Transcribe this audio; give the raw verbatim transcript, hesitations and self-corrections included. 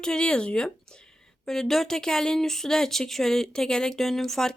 Yazıyor. Böyle dört tekerleğin üstü de açık. Şöyle tekerlek döndüğüm fark.